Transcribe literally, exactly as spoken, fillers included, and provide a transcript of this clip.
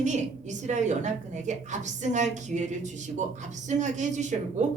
이스라엘 연합군에게 압승할 기회를 주시고 압승하게 해주시고.